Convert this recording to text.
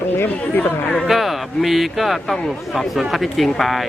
ตรงนี้มีปัญหาเลย ก็มีก็ต้องสอบสวนข้อเท็จจริงไป